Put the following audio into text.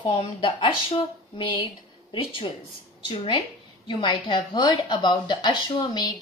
Performed the Ashwamedh rituals. Children, you might have heard about the Ashwamedh